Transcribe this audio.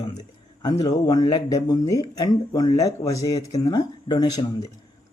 ఉంది. అందులో 1 lakh డెబ్ ఉంది అండ్ 1 lakh వజయత్ కిందన డొనేషన్ ఉంది.